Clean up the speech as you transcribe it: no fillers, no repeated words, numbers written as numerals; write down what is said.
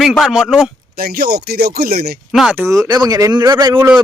วิ่งพลาดหมดนู้ แต่งเชือกออกทีเดียวขึ้นเลยนี่ น่าถือ แล้วบางอย่างเห็นแวบแรกรู้เลย